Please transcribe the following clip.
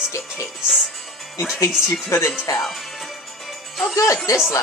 Case. In case you couldn't tell. Oh good, this level.